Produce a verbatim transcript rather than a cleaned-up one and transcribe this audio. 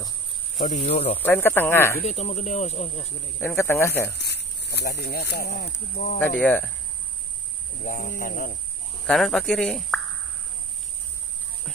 Oh, dia loh. Lain ke tengah. Gede tambah gede, awas, awas, awas gede. Lain ke tengah ya. Sebelah dinya ta. Tadi ya. Sebelah kanan. Kanan apa kiri?